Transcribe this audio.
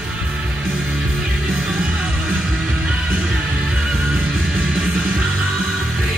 (no speech)